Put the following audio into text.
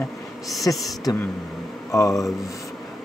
system of